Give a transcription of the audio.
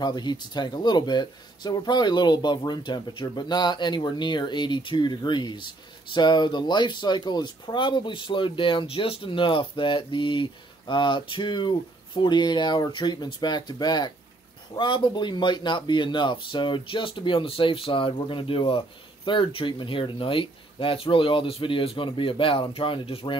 Probably heats the tank a little bit, so we're probably a little above room temperature, but not anywhere near 82 degrees. So the life cycle is probably slowed down just enough that the two 48-hour treatments back to back probably might not be enough. So just to be on the safe side, we're going to do a third treatment here tonight. That's really all this video is going to be about. I'm trying to just ramp